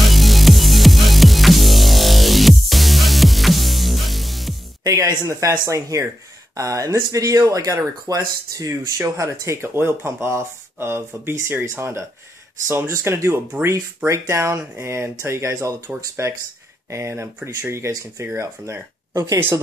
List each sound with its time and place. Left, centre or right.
0.0 s music: centre
4.8 s speech: right
13.7 s speech: right